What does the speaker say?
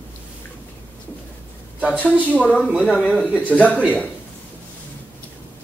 자, 천시원은 뭐냐면 이게 저작권이야.